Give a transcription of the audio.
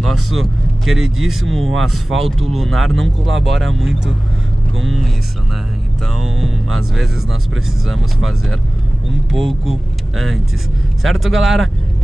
Nosso queridíssimo asfalto lunar não colabora muito com isso, né? Então, às vezes nós precisamos fazer um pouco antes, certo, galera?